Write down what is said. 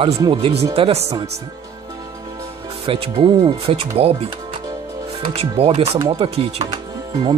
Vários modelos interessantes, né? Fat Bull, Fat Bob. Fat Bob, essa moto aqui, tio. O nome